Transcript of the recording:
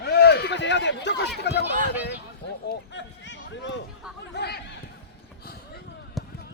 슈팅까지 해야 돼. 무조건 슈팅까지 하고 나와야 돼.